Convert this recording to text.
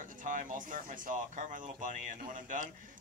The time, I'll start my saw, carve my little bunny, and when I'm done,